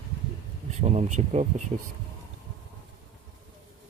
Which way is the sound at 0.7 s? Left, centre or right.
Right.